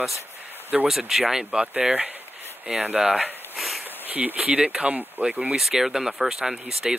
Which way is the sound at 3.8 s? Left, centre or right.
Right.